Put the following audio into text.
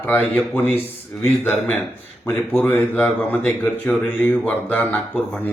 18, 19, 20 दरम्यान म्हणजे पूर्व विदर्भामध्ये गडचिरोली, वर्धा, नागपूर,